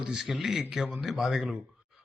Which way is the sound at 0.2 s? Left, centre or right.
Centre.